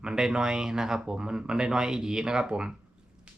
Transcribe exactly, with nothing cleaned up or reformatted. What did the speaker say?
มันได้น้อยนะครับผมมันมันได้น้อยอีหลีนะครับผม